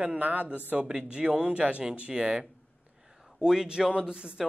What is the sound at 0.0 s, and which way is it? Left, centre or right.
Speech, right.